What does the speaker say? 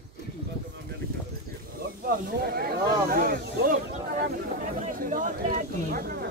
לא.